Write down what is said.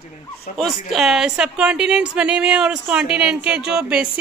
उस सब कॉन्टिनेंट्स बने हुए हैं और उस कॉन्टिनेंट के जो बेसिक।